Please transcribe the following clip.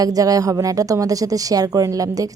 এক জায়গায় হবে না, এটা তোমাদের সাথে শেয়ার করে নিলাম। দেখ।